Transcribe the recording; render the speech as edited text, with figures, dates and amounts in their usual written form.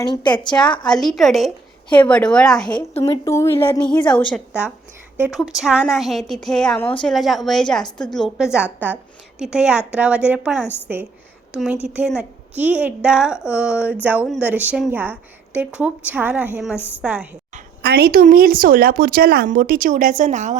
आणि त्याच्या अलीकडे हे वडवळ आहे. तुम्ही टू व्हीलरनीही जाऊ शकता. ते खूप छान आहे. तिथे अमावस्येला जास्त लोक जातात. तिथे यात्रा वगैरे पण असते. तुम्ही तिथे नक्की एकदा जाऊन दर्शन घ्या. ते खूप छान आहे, मस्त आहे. आणि तुम्ही सोलापूरच्या लांबोटी चिवड्याचं नाव.